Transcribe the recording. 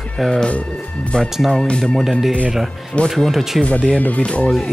but now in the modern day era. What we want to achieve at the end of it all